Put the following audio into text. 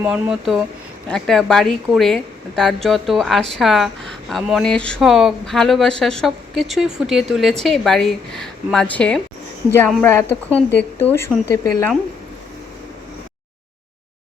মন মতো একটা বাড়ি করে তার যত আশা, মনের শখ, ভালোবাসা সব কিছুই ফুটিয়ে তুলেছে এই বাড়ির মাঝে, যা আমরা এতক্ষণ দেখতেও শুনতে পেলাম।